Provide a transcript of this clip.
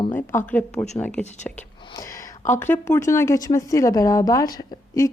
Tamamlayıp Akrep Burcu'na geçecek. Akrep Burcu'na geçmesiyle beraber ilk